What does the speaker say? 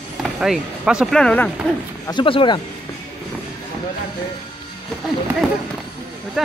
Ahí, paso plano, Blanco. Haz un paso por acá. Ahí está.